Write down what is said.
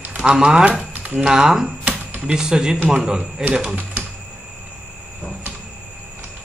আমার নাম বিশ্বজিৎ মণ্ডল। এই দেখুন।